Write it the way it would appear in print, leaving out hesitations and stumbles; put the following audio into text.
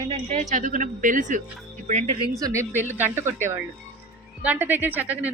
ఏంటంటే చదువుకున్న బెల్స్, ఇప్పుడంటే రింగ్స్ ఉన్నాయి, బెల్ గంట కొట్టేవాళ్ళు. గంట దగ్గర చక్కగా నేను.